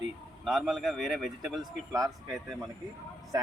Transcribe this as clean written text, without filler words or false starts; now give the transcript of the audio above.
నార్మల్గా వేరే వెజిటబుల్స్కి, ఫ్లవర్స్కి అయితే మనకి.